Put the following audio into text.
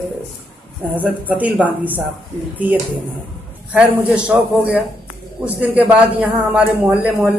हज़रत कतील बांदवी साहब की ये then है। खैर मुझे शौक़ हो गया। कुछ दिन के बाद यहाँ हमारे मोहल्ले मोहल्ले।